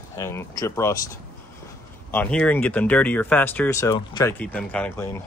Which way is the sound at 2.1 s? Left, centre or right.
Centre.